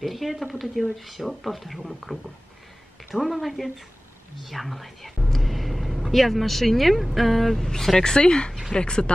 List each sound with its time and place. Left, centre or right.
0.0 s speech: centre
8.1 s speech: left